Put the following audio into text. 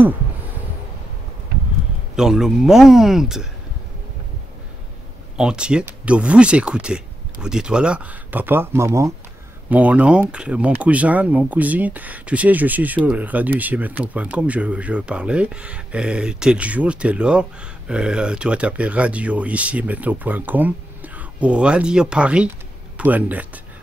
Dans le monde entier de vous écouter. Vous dites, voilà, papa, maman, mon oncle, mon cousin, mon cousine. Tu sais, je suis sur radio-ici-maintenant.com, je parlais, tel jour, telle heure, tu vas taper radio ici maintenant.com ou radioparis.net.